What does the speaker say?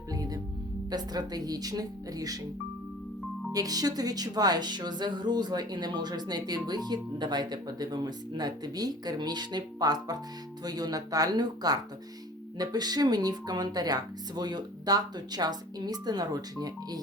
Пліди та стратегічних рішень. Якщо ти відчуваєш, що загрузла і не можеш знайти вихід, давайте подивимось на твій кармічний паспорт, твою натальну карту. Напиши мені в коментарях свою дату, час і місце народження, і